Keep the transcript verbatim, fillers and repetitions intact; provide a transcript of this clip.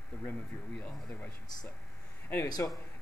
the rim of your wheel, otherwise you'd slip. Anyway, so.